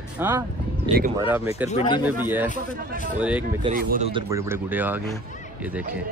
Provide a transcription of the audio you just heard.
हाँ। एक हमारा मेकर पिंडी में भी है और एक मेकर ही वो तो उधर बड़े बड़े गुड़े आ गए, ये देखें।